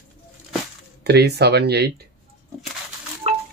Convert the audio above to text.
378.